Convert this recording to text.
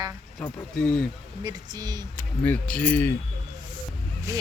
चपाती, मिरची. मिरची.